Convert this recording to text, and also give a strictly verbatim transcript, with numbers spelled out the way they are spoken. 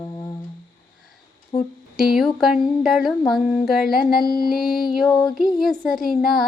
ಪುಟ್ಟಿಯು ಕಂಡಳು ಮಂಗಳನಲ್ಲಿ ಯೋಗಿ ಹೆಸರಿನ.